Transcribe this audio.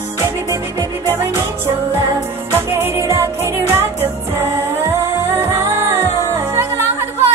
Baby baby baby baby I need your love ขอแค่ให้ได้รักให้ได้รักกับเธอ ช่วยกันร้องค่ะทุกคน